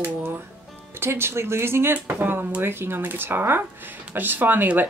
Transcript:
Or potentially losing it while I'm working on the guitar. I just find the